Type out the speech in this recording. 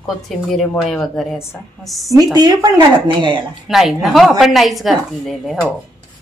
कोथिंबीरीमुळे वगैरे असं मस्त. मी तीळ पण घालत नाही का याला. नाही ना, हो, आपण नाहीच घातलेले हो.